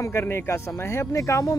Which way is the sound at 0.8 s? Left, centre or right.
Left.